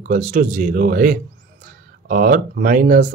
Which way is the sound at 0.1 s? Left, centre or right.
Right.